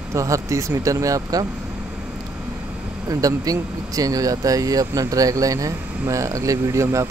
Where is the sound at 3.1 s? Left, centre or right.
Right.